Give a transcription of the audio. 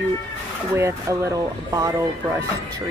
With a little bottle brush tree.